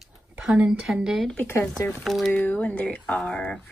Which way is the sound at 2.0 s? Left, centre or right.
Centre.